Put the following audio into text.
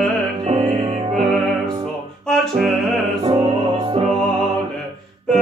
Diverso accesso strale.